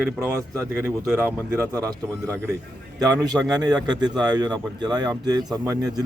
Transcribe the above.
प्रवास त्या ठिकाणी होतोय राम मंदिराचा राष्ट्र मंदिराकडे, त्या अनुषंगाने या कथेचं आयोजन आपण केलं आहे. आमचे सन्मान्य जिल्हा.